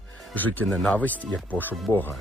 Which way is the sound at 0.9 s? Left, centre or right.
Left.